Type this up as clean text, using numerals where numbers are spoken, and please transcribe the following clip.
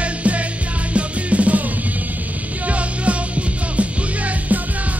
Enseña lo mismo que otro puto burgués sabrá.